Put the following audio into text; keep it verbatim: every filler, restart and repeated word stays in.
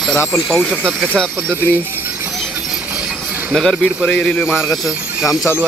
तर आपण पाहू शकतात कशा पद्धतीने नगर बीड परळी रेल्वे मार्गाचं काम चालू.